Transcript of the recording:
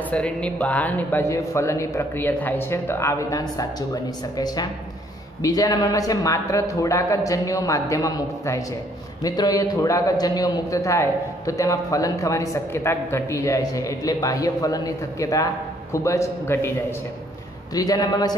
શરીરની બહારની બાજુએ ફલનની પ્રક્રિયા થાય છે, તો આ વિધાન સાચું બની શકે છે. બીજા નંબરમાં છે માત્ર થોડાક જ જન્યુઓ માધ્યમમાં મુક્ત થાય છે. મિત્રો, એ થોડાક જ જન્યુઓ મુક્ત થાય તો તેમાં ફલન થવાની શક્યતા ઘટી જાય છે, એટલે બાહ્ય ફલનની શક્યતા ખૂબ જ ઘટી જાય છે. ત્રીજા નંબરમાં છે.